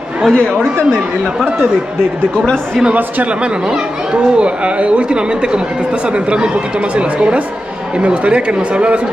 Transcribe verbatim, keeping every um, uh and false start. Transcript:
Oye, ahorita en, el, en la parte de, de, de cobras sí nos vas a echar la mano, ¿no? Tú uh, últimamente como que te estás adentrando un poquito más en las cobras y me gustaría que nos hablaras un